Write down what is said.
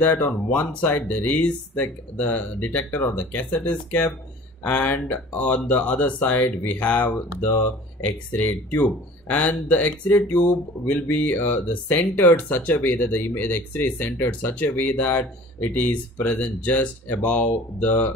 That on one side there is the detector or the cassette is kept, and on the other side we have the X-ray tube, and the X-ray tube will be the centered such a way that the X-ray is centered such a way that it is present just above the